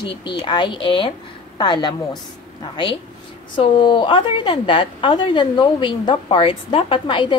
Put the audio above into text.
GPI and thalamus. Okay? So, other than that, other than knowing the parts, dapat ma-identify